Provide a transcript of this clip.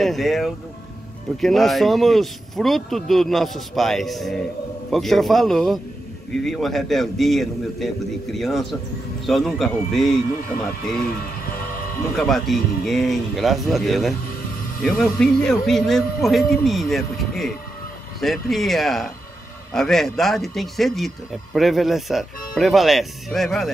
Rebelde. Porque nós somos fruto dos nossos pais. É, foi o que o senhor falou. Vivi uma rebeldia no meu tempo de criança, só nunca roubei, nunca matei, nunca bati em ninguém. Graças a Deus, né? Eu fiz nego correr de mim, né? Porque sempre a verdade tem que ser dita. É prevalecer. Prevalece. Prevalece.